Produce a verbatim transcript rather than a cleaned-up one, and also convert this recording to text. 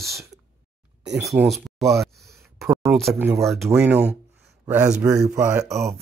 influenced by prototyping of Arduino, Raspberry Pi of